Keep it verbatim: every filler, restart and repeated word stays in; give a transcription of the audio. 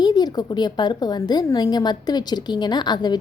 மீதி இருக்கக்கூடிய பருப்பை வந்து நீங்கள் மத்து வச்சுருக்கீங்கன்னா அதில்.